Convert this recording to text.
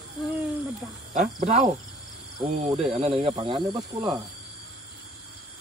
Bedau. Ha? Bedau. Oh, dek, anak ninggal pangan dia ba sekolah.